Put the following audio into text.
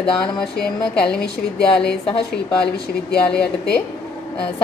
ප්‍රධාන වශයෙන්ම කැලණි විශ්වවිද්‍යාලය සහ ශ්‍රීපාලි විශ්වවිද්‍යාලය යටතේ.